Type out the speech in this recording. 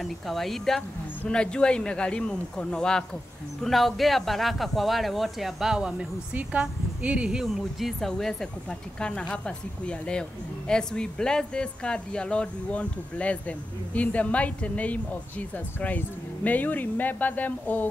Ni kawaida, tunajua imegharimu mkono wako. Tunaongea baraka kwa wale wote ambao wamehusika ili hii muujiza uweze kupatikana hapa siku ya leo. As we bless this card, dear Lord, we want to bless them in the mighty name of Jesus Christ. May you remember them, O.